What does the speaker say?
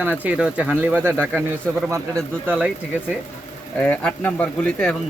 আছে, এটা হচ্ছে হানলি বাজার, ঢাকা নিউ সুপার মার্কেটের দোতলায়, ঠিক আছে, 8 নাম্বার গুলিতে এবং।